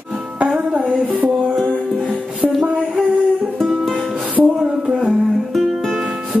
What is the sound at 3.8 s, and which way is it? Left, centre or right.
Music, centre.